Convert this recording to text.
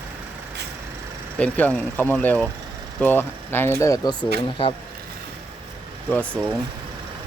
เป็นเครื่อง common rail ตัว Hi-Lander ตัวสูงนะครับ ตัวสูง